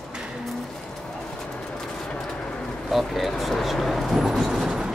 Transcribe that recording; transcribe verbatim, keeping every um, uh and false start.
Okay, let's finish.